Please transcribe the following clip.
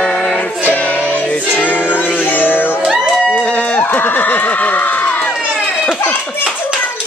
Birthday to you.